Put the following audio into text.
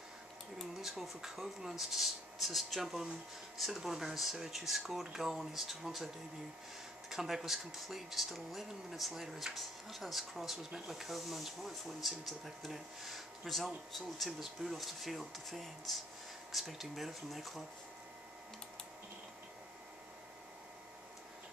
Leaving a loose ball for Koevermans to jump on, sent the ball to Baricevic, who scored a goal on his Toronto debut. The comeback was complete just 11 minutes later as Plata's cross was met by Koevermans' right foot and sent it to the back of the net. The result saw the Timbers boot off the field, the fans expecting better from their club.